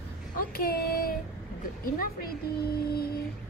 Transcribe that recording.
Okay, good enough already.